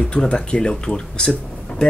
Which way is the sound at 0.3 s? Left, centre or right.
Left.